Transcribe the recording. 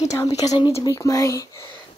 Get down because I need to make my.